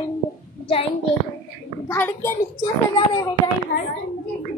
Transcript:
जाएंगे घर के नीचे से जा रहे हैं गाइस।